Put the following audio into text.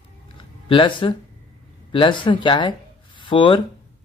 Plus plus क्या है 4।